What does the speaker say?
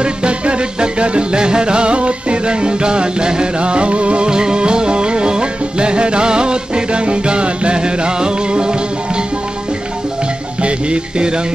डगर डगर लहराओ तिरंगा लहराओ, लहराओ तिरंगा लहराओ। यही तिरंगा।